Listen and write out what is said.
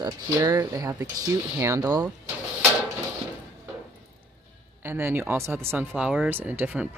Up here, they have the cute handle. And then you also have the sunflowers in a different